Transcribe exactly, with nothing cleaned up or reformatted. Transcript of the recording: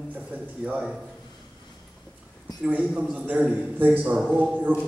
F N T I. Anyway, he comes in there and he takes our whole Iroquois.